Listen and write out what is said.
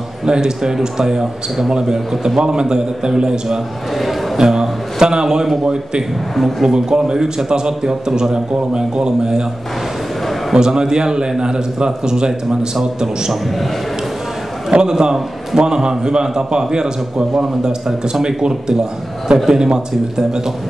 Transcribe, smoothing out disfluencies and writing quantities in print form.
Lehdistöedustajia sekä molempien joukkueiden valmentajat että yleisöä. Ja tänään Loimu voitti luvun 3-1 ja tasoitti ottelusarjan 3-3 ja voi sanoa, että jälleen nähdään sitten ratkaisu seitsemännessä ottelussa. Aloitetaan vanhaan hyvään tapaan vierasjoukkueen valmentajasta, eli Sami Kurttila. Tee pieni matsiyhteenveto.